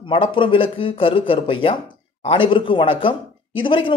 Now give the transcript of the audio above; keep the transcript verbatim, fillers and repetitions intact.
மடப்புரம் விலக்கு கரு கருப்பையா. அனைவருக்கும் வணக்கம். இதுவரைக்கும்.